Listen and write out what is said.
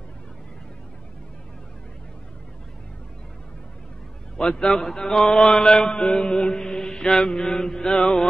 وسخر لكم الشمس.